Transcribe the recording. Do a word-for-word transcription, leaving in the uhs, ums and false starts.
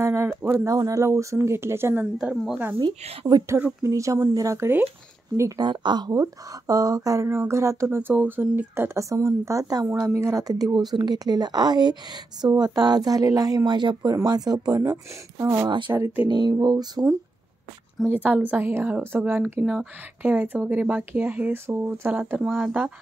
वृंदावनाला ओसून घेतल्याच्या नंतर मग आम्ही विठ्ठल रुक्मिणीच्या मंदिराकडे निघणार आहोत, कारण घरातूनच ओसून निघतात असं म्हणतात, त्यामुळं आम्ही घरात आधी ओसून घेतलेलं आहे. सो आता झालेलं आहे माझ्या पण माझं पण अशा रीतीने ओसून, म्हणजे चालूच आहे सगळं, आणखीन ठेवायचं वगैरे बाकी आहे. सो चला तर मग आता.